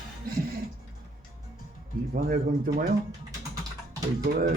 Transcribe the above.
Widzi pan, jak oni to mają? Oj, cholera.